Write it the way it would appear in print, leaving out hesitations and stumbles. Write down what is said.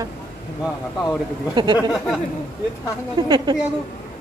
Wah, nggak tahu deh gimana. Ya tangan ngerti aku.